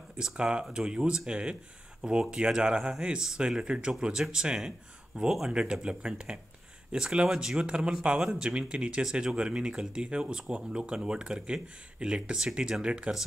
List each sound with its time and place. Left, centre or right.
0.2 s speech: centre